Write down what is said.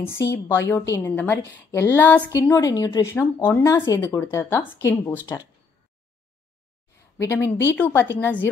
C, biotin இந்த மாதிரி எல்லா ஸ்கின்னோட நியூட்ரிஷனும் ஒன்றா சேர்ந்து கொடுத்தது தான் skin booster. Vitamin B2 பார்த்தீங்கன்னா